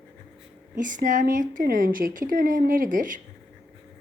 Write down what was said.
İslamiyet'ten önceki dönemleridir.